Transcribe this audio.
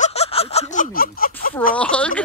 Are you kidding me? Frog?